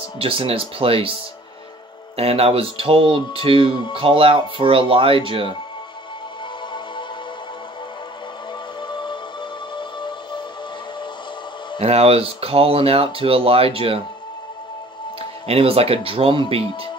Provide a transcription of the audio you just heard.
Just in its place. And I was told to call out for Elijah. And I was calling out to Elijah. And it was like a drum beat.